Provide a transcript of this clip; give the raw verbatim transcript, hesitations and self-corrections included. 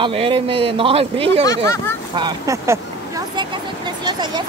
A ver, me no al río. Yo sé que soy preciosa y eso.